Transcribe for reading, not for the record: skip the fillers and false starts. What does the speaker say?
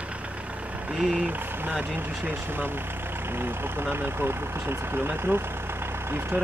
I na dzień dzisiejszy mam pokonane około 2000 km. I wczoraj